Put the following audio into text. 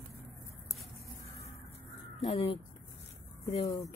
அது இது.